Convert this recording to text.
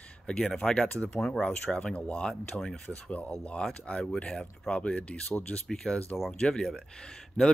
Again, if I got to the point where I was traveling a lot and towing a fifth wheel a lot, I would have probably a diesel just because the longevity of it. Another